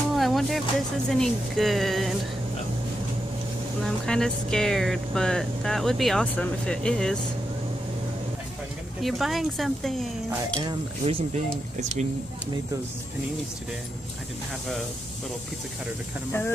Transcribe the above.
Oh, I wonder if this is any good. I'm kind of scared, but that would be awesome if it is. You're buying something. I am. The reason being is we made those paninis today and I didn't have a little pizza cutter to cut them up.